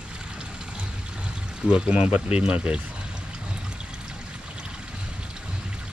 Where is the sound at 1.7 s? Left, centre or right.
Right.